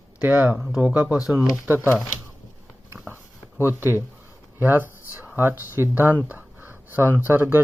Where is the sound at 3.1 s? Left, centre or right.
Right.